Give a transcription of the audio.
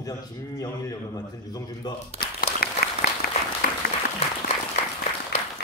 김영일 역을 맡은 유성주입니다.